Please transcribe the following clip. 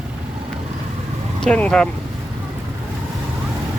เข่งครับ